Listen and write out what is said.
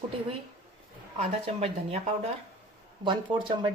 कुटी हुई, आधा चम्मच धनिया पाउडर, 1/4 चम्मच।